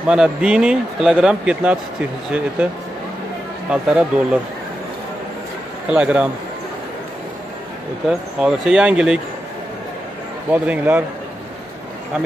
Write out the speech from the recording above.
Mana дыни килограмм 15 тысяч, это $1,5 kilogramm. Это hozircha yangilik. Bodringlar.